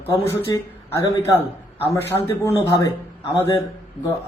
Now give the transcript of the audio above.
কর্মসূচি আগামীকাল আমরা শান্তিপূর্ণভাবে আমাদের।